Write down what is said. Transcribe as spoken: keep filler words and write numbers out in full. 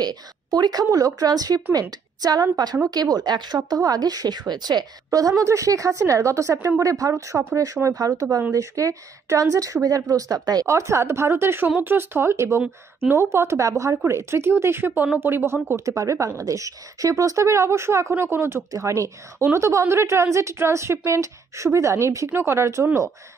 পরীক্ষামূলক ট্রান্সশিপমেন্ট চালান পাঠানো কেবল এক সপ্তাহ আগে শেষ হয়েছে। প্রধানমন্ত্রী শেখ হাসিনার গত সেপ্টেম্বরে ভারত সফরের সময় ভারত ও বাংলাদেশকে ট্রানজিট সুবিধার প্রস্তাব দেয়। অর্থাৎ ভারতের সমুদ্র, স্থল এবং নৌপথ ব্যবহার করে তৃতীয় দেশে পণ্য পরিবহন করতে পারবে বাংলাদেশ। সেই প্রস্তাবের অবশ্য এখনও কোনো চুক্তি হয়নি। উন্নত বন্দরে ট্রানজিট ট্রান্সশিপমেন্ট সুবিধা নির্বিঘ্ন করার জন্য।